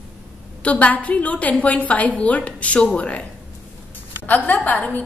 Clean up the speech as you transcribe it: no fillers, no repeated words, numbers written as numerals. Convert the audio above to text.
तो battery low 10.5 volt show हो रहा है। अगला पैरामीटर।